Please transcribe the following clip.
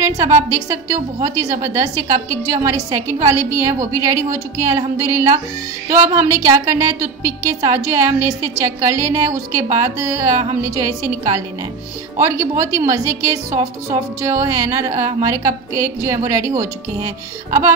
Friends, अब आप देख सकते हो बहुत ही ज़बरदस्त ये कप केक जो हमारे सेकंड वाले भी हैं वो भी रेडी हो चुके हैं अल्हम्दुलिल्लाह। तो अब हमने क्या करना है, टूथपिक के साथ जो है हमने इसे चेक कर लेना है, उसके बाद हमने जो है इसे निकाल लेना है। और ये बहुत ही मज़े के सॉफ्ट सॉफ्ट जो है ना हमारे कप केक जो है वो रेडी हो चुके हैं। अब आप